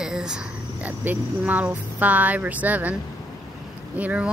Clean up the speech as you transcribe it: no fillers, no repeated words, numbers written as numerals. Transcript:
Is that big model 5 or 7. Either one.